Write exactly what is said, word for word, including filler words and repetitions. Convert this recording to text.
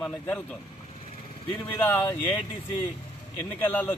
అనేది జరుగుతుంది. దీని మీద ఏఐటీసీ ఎన్నికలలో.